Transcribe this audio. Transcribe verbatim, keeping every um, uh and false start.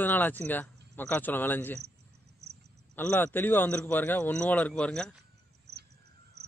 நாள் ஆச்சுங்க மக்காச்சோளம் விளைஞ்சி. நல்லா தெளிவாக வந்திருக்கு பாருங்கள், ஒன்று போல் இருக்குது பாருங்கள்.